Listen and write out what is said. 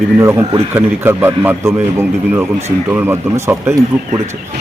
বিভিন্ন রকম পরীক্ষা নিরীক্ষার মাধ্যমে এবং বিভিন্ন রকম সিমটমের মাধ্যমে সবটাই ইমপ্রুভ করেছে।